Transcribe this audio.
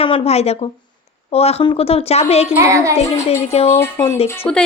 আমার ভাই দেখো, ও এখন কোথাও যাবে কিন্তু ঘুরতে, কিন্তু এদিকে ও ফোন দেখছে। কোথায়?